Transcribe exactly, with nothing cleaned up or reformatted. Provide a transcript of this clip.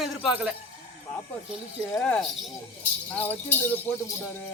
எதிர்பார்க்கல. பாப்பா சொல்லிச்சு, நான் வச்சிருந்ததை போட்டு முட்டாரு.